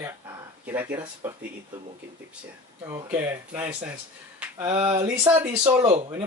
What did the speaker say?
Nah, kira-kira seperti itu mungkin tipsnya. Oke, nice, nice. Lisa di Solo, ini.